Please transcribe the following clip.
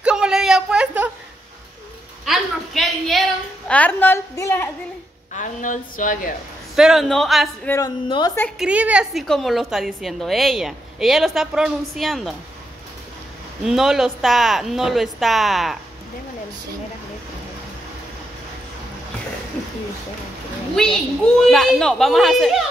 ¿Cómo le había puesto? Arnold, ¿qué dijeron? Arnold, dile, dile. Arnold Swagger. Pero no se escribe así como lo está diciendo ella. Ella lo está pronunciando. No lo está, no lo está. Déjale las primeras letras. Uy, uy, Va, no, vamos a hacer.